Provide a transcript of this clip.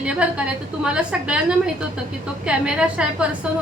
भरकरे, तर तुम्हाला सगळ्यांना माहित होतं की तो camera shy person.